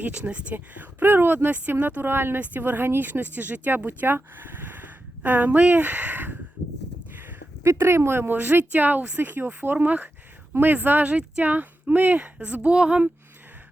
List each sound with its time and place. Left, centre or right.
0.0 s speech: right
7.1 s a sound: right
7.6 s speech: right
8.4 s speech: right
11.1 s speech: centre